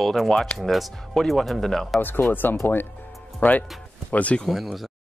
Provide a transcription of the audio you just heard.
And watching this, what do you want him to know? I was cool at some point, right? Was he cool? When was